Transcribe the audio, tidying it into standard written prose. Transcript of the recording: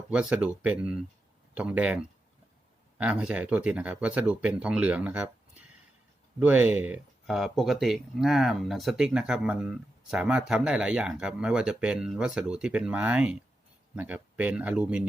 วัสดุเป็นทองแดง ไม่ใช่โทษทีนะครับ วัสดุเป็นทองเหลืองนะครับ ด้วย ปกติง่ามหนังสติ๊กนะครับ มันสามารถทำได้หลายอย่างครับ ไม่ว่าจะเป็นวัสดุที่เป็นไม้ นะครับ เป็นอลูมิเนียม